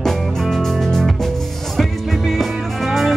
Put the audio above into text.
Space may be the final.